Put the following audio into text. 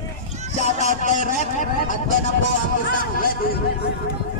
Shout out kay Rep. At yan na po ang isang ready.